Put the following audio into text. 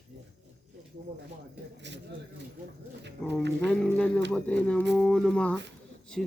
ॐ गण गणपते नमो नमः।